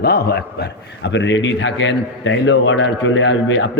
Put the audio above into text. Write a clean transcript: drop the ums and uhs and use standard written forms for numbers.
আল্লাহু আকবার। আপনি রেডি থাকেন, তাইলেও অর্ডার চলে আসবে। আপনি।